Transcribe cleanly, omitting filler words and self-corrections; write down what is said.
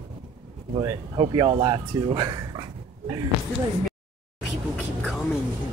But hope y'all laugh too. People keep coming.